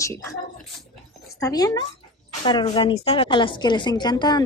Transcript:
Está bien, ¿no? Para organizar a las que les encanta.